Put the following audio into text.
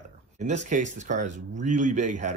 In this case, this car has really big headers.